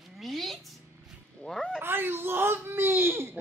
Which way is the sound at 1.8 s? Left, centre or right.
Right.